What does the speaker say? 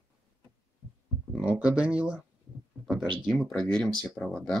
Ну-ка, Данила, подожди, мы проверим все провода.